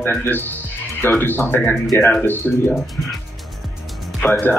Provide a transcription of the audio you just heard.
Then just go do something and get out of the studio. But